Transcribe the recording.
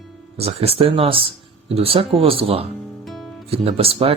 Захисти нас від усякого зла, від небезпек.